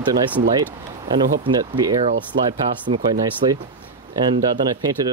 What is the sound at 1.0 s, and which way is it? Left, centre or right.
Speech, centre.